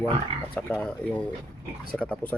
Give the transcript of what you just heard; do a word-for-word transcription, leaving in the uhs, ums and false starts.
At saka yung sa katapusan.